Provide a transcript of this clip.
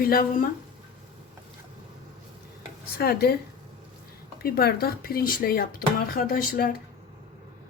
Pilavıma sade bir bardak pirinçle yaptım arkadaşlar.